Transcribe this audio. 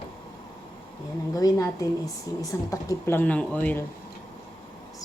Ayan, ang gawin natin is yung isang takip lang ng oil.